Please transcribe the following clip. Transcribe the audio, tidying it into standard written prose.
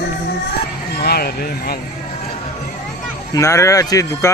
माल रे माल. नारळाचे दुकान.